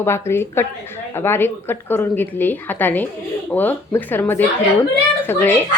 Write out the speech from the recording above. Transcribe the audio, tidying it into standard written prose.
भाकरी बारीक कट करून घेतली हाताने व मिक्सरमध्ये फिरवून सगळे.